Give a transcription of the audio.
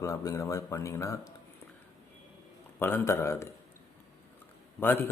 அப்படிங்கிற மாதிரி பண்ணிங்கன்னா பலன் தராது. பாதிக்க.